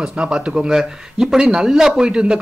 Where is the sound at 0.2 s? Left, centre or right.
Centre.